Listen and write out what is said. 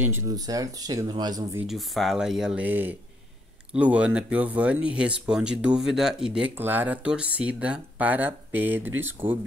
Gente, tudo certo? Chegando mais um vídeo, fala aí, Ale. Luana Piovani responde dúvida e declara torcida para Pedro Scooby.